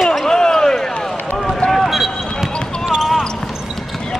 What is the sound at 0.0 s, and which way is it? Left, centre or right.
Basketball bounce, centre.